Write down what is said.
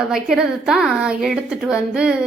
வைக்கிறது தான் எடுத்துட்டு வந்து.